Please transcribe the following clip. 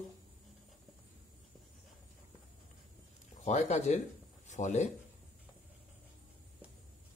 ক্ষয় কাজের ফলে।